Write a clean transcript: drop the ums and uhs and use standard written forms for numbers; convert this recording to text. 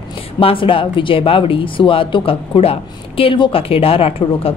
बांसड़ा, विजय बावड़ी, सुआतों का खुड़ा, केलवों का खेड़ा, राठौड़ों का।